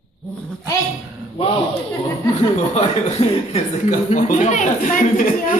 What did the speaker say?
היי! וואו. איזה כפור. הנה, עצבנתי.